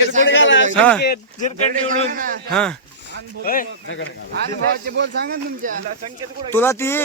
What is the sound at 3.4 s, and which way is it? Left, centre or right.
Speech, left.